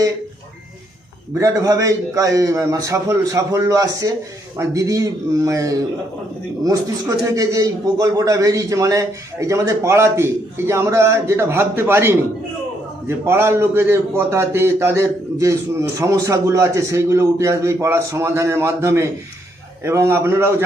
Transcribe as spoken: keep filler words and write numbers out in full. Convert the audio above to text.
বিরাটভাবেই কা- মানে সাফল সাফল্য আসছে। মানে দিদির উম, মস্তিষ্ক থেকে যে এই প্রকল্পটা বেরিয়েছে, মানে এই যে আমাদের পাড়াতে এই যে আমরা যেটা ভাবতে পারিনি যে পাড়ার লোকেদের কথাতে তাদের যে সমস্যাগুলো আছে সেইগুলো উঠে আসবে এই পাড়ার সমাধানের মাধ্যমে। এবং আপনারাও।